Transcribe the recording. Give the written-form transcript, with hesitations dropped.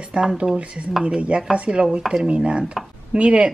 Están dulces, mire, ya casi lo voy terminando. Mire,